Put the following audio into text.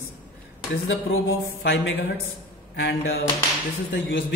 This is the probe of 5 MHz and this is the USB.